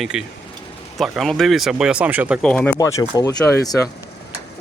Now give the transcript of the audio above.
Так, а ну дивіться, бо я сам ще такого не бачив. Получається.